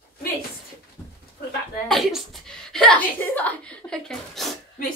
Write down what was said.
Missed. Put it back there. That's too high. Okay. Missed.